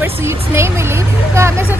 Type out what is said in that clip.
पर सीट्स नहीं मिली, तो हमने सोचा।